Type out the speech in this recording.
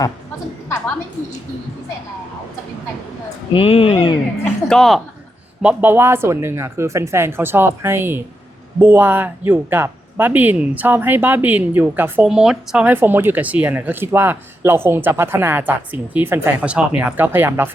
เพราะฉะนั้นแต่ว่าไม่มี EP พิเศษแล้วจะเป็น fan meet เลย ก็ บอกว่าส่วนหนึ่งอ่ะคือแฟนๆเขาชอบให้ บัวอยู่กับบ้าบิน ชอบให้บ้าบินอยู่กับโฟมดชอบให้โฟมดอยู่กับเชียร์เนี่ยก็คิดว่าเราคงจะพัฒนาจากสิ่งที่แฟนๆเขาชอบเนี่ยครับก็พยายามรับ